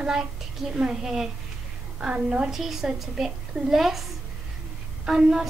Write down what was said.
I like to keep my hair unknotty, so it's a bit less unknotty.